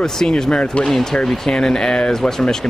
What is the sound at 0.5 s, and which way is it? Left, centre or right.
Speech, left.